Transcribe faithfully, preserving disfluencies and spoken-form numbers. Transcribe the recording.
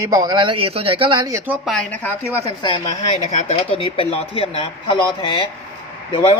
มีบอกรายละเอียดส่วนใหญ่ก็รายละเอียดทั่วไปนะครับ ที่ว่าแซมๆมาให้นะครับ แต่ว่าตัวนี้เป็นล้อเทียมนะ ถ้าล้อแท้ เดี๋ยวไว้